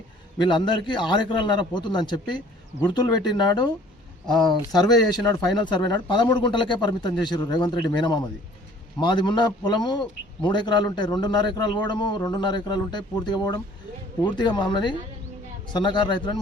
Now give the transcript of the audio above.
వీళ్ళందరికీ 6 ఎకరాలన్నర పోతుందని చెప్పి గుర్తులు పెట్టినాడు, సర్వే చేసినాడు, ఫైనల్ సర్వే నాడు 13 గుంటలకే పరిమితం చేసారు రేవంత్ రెడ్డి మేనమామది. మాది ఉన్న పొలము 3 ఎకరాలు ఉంటే 2.5 ఎకరాలు పోవడము, 2.5 ఎకరాలు ఉంటే పూర్తిగా పోవడం, పూర్తిగా మామూలు సన్నకారు రైతులను.